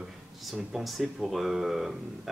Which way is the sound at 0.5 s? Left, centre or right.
Centre.